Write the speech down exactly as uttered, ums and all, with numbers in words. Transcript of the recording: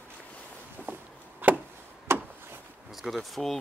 It's got a full